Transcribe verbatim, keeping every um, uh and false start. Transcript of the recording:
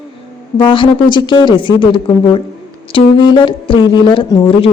വാഹനപൂജയ്ക്കായി രസീത് എടുക്കുമ്പോൾ two wheeler, three wheeler നൂറ് രൂപ.